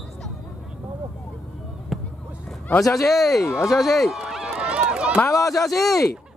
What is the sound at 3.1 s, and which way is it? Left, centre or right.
Speech, centre.